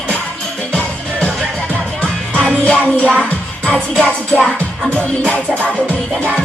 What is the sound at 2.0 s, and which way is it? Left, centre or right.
Music, left.